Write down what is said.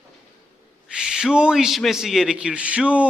Şu içmesi gerekir. Şu.